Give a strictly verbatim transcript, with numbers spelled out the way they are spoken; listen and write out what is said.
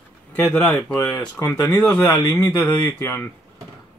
¿Qué trae? Pues contenidos de la Limited Edition.